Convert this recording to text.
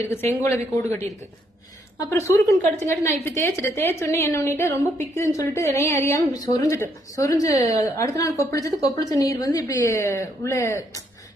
இருக்கு, செங்கோலவி கூடு கட்டியிருக்கு. அப்புறம் சுருக்குன்னு கடிச்சுங்காட்டி நான் இப்படி தேய்ச்சிட்டேன். தேய்ச்சோடனே என்ன பண்ணிட்டு ரொம்ப பிக்குதுன்னு சொல்லிட்டு என்னையே அறியாமல் இப்படி சொரிஞ்சிட்டேன். சொரிஞ்சு அடுத்த நாள் கொப்பளிச்சது, கொப்பளிச்ச நீர் வந்து இப்படி உள்ள.